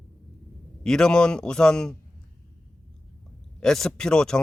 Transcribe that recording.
이름은 우선 SP로.